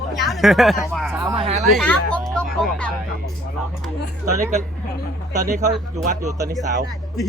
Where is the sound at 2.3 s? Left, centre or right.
Centre.